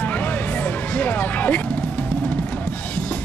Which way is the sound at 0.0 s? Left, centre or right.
Left.